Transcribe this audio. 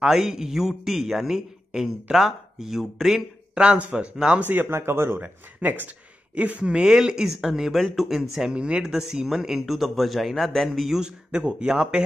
IUT यानी intra uterine transfer, नाम से ही अपना कवर हो रहा है। Next, if male is unable to inseminate the semen into the vagina then we use, देखो यहां पे।